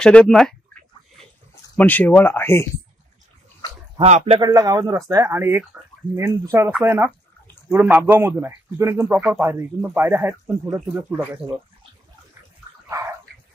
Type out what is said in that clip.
लक्षात येत नाही, पण शेवाळ आहे. हा आपल्याकडला गावातून रस्ता आहे आणि एक मेन दुसरा रस्ता आहे ना, तिकडून मापगावमधून आहे. तिथून एकदम प्रॉपर पायरी, इथून पण पायऱ्या आहेत, पण थोडं तुडक तुडक आहे सगळं.